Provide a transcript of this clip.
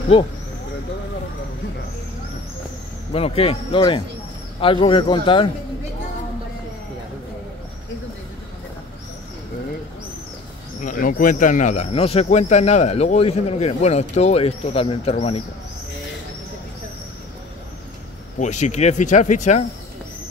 Bueno, ¿qué, Loren? ¿Algo que contar? No, no cuentan nada, no se cuenta nada. Luego dicen que no quieren. Bueno, esto es totalmente románico. Pues si quieres fichar, ficha.